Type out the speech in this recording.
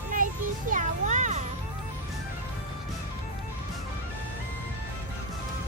ในสีเขียวว่า